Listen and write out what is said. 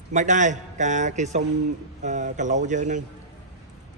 មិនដែរការគេសុំគីឡូយើងនឹង?